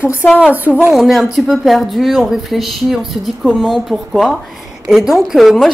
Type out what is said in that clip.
Pour ça, souvent, on est un petit peu perdu, on réfléchit, on se dit comment, pourquoi. Et donc, moi,